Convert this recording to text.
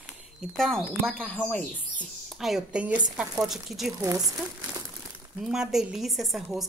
Então, o macarrão é esse. Ah, eu tenho esse pacote aqui de rosca. Uma delícia essa rosca.